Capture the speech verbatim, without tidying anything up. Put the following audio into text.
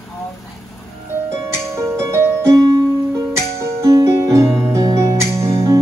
All night long.